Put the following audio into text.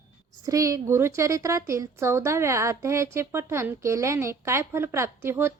श्री गुरुचरित्रातील 14व्या अध्यायाचे पठण केल्याने काय फलप्राप्ती होते?